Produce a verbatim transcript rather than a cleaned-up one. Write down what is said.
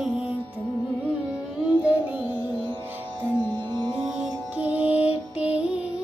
தந்தனை தண்ணீர் கேட்டேன்.